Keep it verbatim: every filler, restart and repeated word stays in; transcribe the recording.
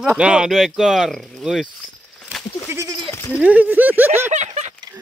Nah, dua ekor. Wis.